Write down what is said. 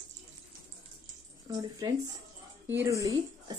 ನೋಡಿ ಫ್ರೆಂಡ್ಸ್, ಈರುಳ್ಳಿ.